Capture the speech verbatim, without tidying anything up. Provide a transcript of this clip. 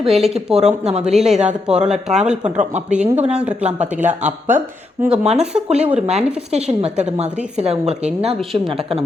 வேலைக்கு போகிறோம், நம்ம வெளியில் ஏதாவது போகிறோம், இல்லை ட்ராவல் பண்ணுறோம், அப்படி எங்கே வேணாலும் இருக்கலாம் பார்த்தீங்களா. அப்போ உங்கள் மனசுக்குள்ளே ஒரு மேனிஃபெஸ்டேஷன் மெத்தட் மாதிரி சில உங்களுக்கு என்ன விஷயம் நடக்கணும்.